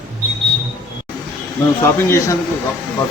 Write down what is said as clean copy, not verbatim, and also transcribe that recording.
మనం షాపింగ్ చేసినందుకు.